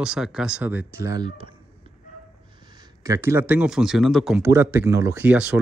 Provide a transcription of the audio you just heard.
Casa de Tlalpan, que aquí la tengo funcionando con pura tecnología solar.